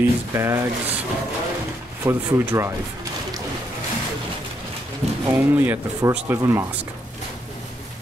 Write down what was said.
These bags for the food drive. Only at the First Living Mosque.